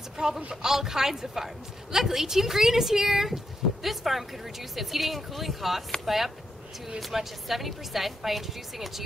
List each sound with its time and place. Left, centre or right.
0.2 s speech: right
0.6 s speech: centre
3.8 s speech: centre